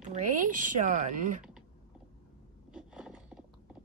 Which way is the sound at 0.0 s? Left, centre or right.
Right.